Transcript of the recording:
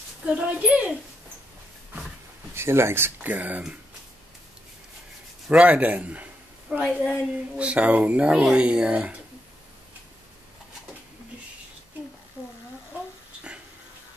Good idea. She likes gum. Right then. Right then. So now we. Just pour that out.